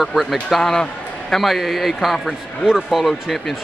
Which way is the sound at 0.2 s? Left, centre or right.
Centre.